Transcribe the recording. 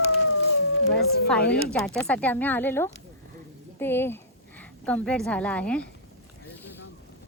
बस, finally ज्याच्यासाठी आम्ही आलेलो ते कम्प्लीट झालं आहे.